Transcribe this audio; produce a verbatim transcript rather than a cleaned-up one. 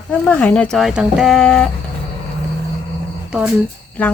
เงินมาให้น้าจอยตั้งแต่ ตอนหลัง